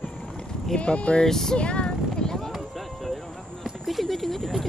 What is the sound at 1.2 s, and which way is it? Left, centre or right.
Speech, centre.